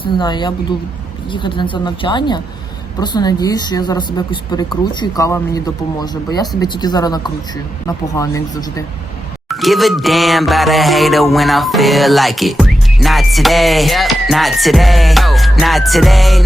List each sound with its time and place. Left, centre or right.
0.0 s speech: centre
9.5 s music: centre